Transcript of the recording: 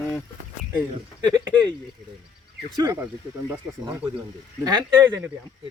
এই। এই যে। দেখছুন? আবার দেখতে তো আমি বাঁচতাছি না। কই দিবেন? এখন এই জেনে দিয়াম।